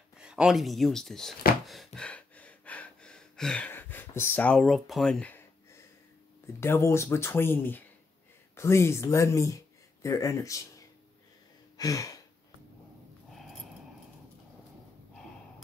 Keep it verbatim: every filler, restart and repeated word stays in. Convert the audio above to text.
I don't even use this. The sour of pun. The devil is between me. Please lend me their energy.